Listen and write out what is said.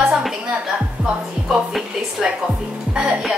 Something na ta. Coffee. Coffee. Tastes like coffee. Yeah.